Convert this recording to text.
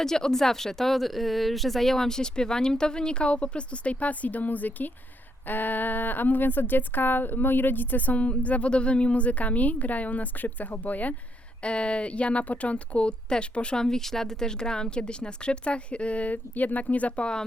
Od zawsze. To, że zajęłam się śpiewaniem, to wynikało po prostu z tej pasji do muzyki. A mówiąc od dziecka, moi rodzice są zawodowymi muzykami, grają na skrzypcach oboje. Ja na początku też poszłam w ich ślady, też grałam kiedyś na skrzypcach, jednak nie zapałałam.